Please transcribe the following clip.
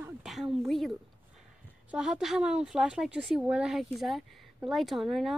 Not damn real. So I have to have my own flashlight to see where the heck he's at. The light's on right now.